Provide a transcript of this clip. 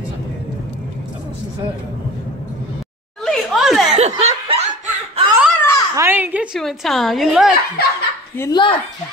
Delete all that. All that. I ain't get you in time. You're lucky. You're lucky.